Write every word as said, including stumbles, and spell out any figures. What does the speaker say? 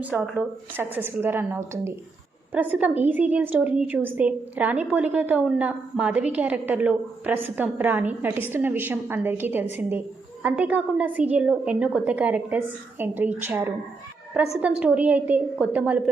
స్లాట్లో సక్సెస్ఫుల్గా రన్ అవుతుంది. ప్రస్తుతం ఈ సీరియల్ స్టోరీని చూస్తే రాణి పోలికలతో ఉన్న మాధవి క్యారెక్టర్లో ప్రస్తుతం రాణి నటిస్తున్న విషయం అందరికీ తెలిసిందే. అంతేకాకుండా సీరియల్లో ఎన్నో కొత్త క్యారెక్టర్స్ ఎంట్రీ ఇచ్చారు. ప్రస్తుతం స్టోరీ అయితే కొత్త మలుపులు.